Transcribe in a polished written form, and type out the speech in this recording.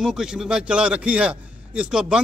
जम्मू कश्मीर में चला रखी है, इसको बंद।